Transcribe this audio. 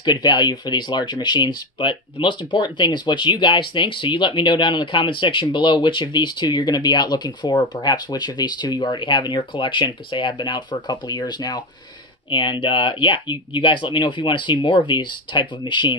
Good value for these larger machines. But the most important thing is what you guys think, so you let me know down in the comment section below which of these two you're going to be out looking for, or perhaps which of these two you already have in your collection, because they have been out for a couple of years now. And yeah, you guys let me know if you want to see more of these type of machines.